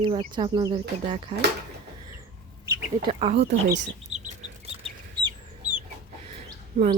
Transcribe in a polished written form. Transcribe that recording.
বাচ্চা আপনাদেরকে দেখায়, এটা আহত হয়েছে। মানে।